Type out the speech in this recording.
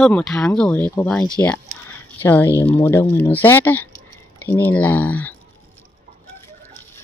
Hơn một tháng rồi đấy cô bác anh chị ạ. Trời mùa đông thì nó rét á, thế nên là.